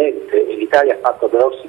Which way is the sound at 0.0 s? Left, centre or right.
Centre.